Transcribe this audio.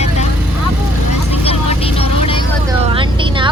Single પટ્ટીનો road આવ્યો તો આંટીને.